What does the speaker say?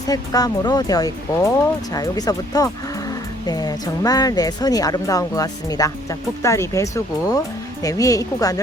색감으로 되어 있고, 자, 여기서부터 네, 정말 네, 선이 아름다운 것 같습니다. 자, 굽다리 배수구, 네, 위에 입구가.